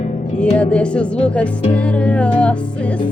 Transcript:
Я десь у звуках стереосистем.